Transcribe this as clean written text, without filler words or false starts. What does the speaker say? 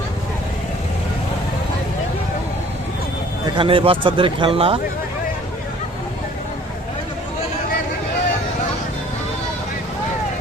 এখানে বাচ্চাদের খেলনা।